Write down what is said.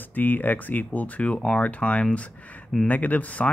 Dx equal to r times negative sine.